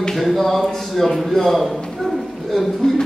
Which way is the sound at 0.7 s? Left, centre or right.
Centre.